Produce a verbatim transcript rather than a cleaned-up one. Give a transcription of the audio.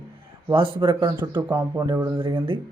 వాస్తు ప్రకారం చుట్టూ కాంపౌండ్ ఇవ్వడం జరిగింది.